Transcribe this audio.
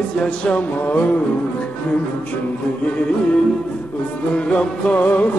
Yaşamak mümkün değil. Izdırap.